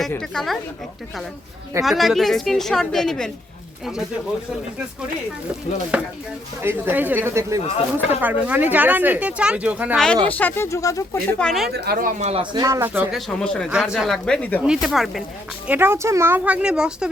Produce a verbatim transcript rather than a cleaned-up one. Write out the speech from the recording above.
একটা কালার, একটা কালার। ভালো লাগলে স্ক্রিনশট দিয়ে নেবেন। এই যে হোলসেল বিজনেস করি, এই যে দেখেন, এটা দেখলেই বুঝতে পারবেন। বুঝতে পারবেন। মানে যারা নিতে চান ওই যে ওখানে আরো ভাইয়াদের সাথে যোগাযোগ করতে পারেন। আমাদের আরো মাল আছে মাল আছে। স্টকে, সমস্যা নেই, যার যা লাগবে নিতে পারবেন। নিতে পারবেন। এটা হচ্ছে মা ভাগ্নে বস্ত্র।